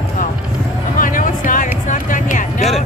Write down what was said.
Oh, come on, no, it's not. It's not done yet. No, Get it.